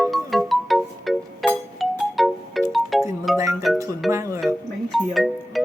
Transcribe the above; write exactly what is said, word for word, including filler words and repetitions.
กลิ่นมันแรงกับฉุนมากเลยอะ แมงเขียว